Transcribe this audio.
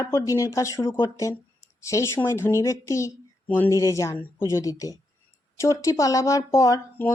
তারপর দিনের কাজ শুরু করতেন। সেই সময় ধনী ব্যক্তি মন্দিরে যান পুজো দিতে। চোরটি পালাবার পর।